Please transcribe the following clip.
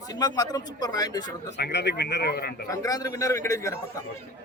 సినిమాకి మాత్రం సూపర్ న్యాయం చేశారు. సంక్రాంతికి విన్నర్ ఎవరు అంటారు? సంక్రాంతి విన్నర్ వెంకటేష్ గారు పక్క.